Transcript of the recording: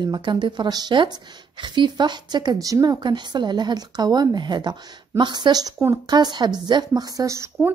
الماء، كنضيف رشات خفيفة حتى كتجمع وكنحصل على هذا القوام هذا. ما خصهاش تكون قاصحة بزاف، ما خصهاش تكون.